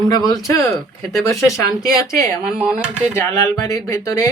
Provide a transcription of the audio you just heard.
তোমরা বলছো খেতে বসে শান্তি আছে? আমার মনে হচ্ছে জালাল বাড়ির ভেতরে।